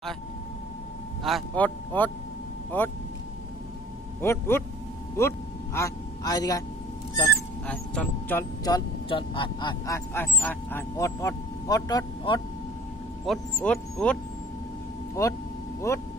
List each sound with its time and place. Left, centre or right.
1.2 s speech: centre
4.2 s speech: centre
7.2 s speech: centre
13.2 s speech: centre
15.9 s speech: centre